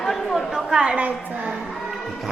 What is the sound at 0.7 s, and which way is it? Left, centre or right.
Speech, centre.